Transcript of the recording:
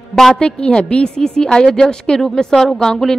बातें की हैं। बीसीसीआई अध्यक्ष के रूप में सौरव गांगुली।